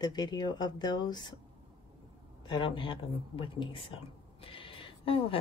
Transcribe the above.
The video of those. I don't have them with me, so I will have.